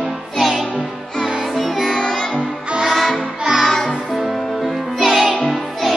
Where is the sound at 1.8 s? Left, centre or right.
Left.